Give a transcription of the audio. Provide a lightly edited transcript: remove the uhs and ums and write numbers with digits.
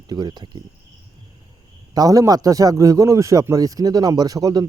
করে থাকি। তাহলে মাছ চাষে আগ্রহীগণ অবশ্যই আপনার স্ক্রিনে তো নাম্বারে সকল।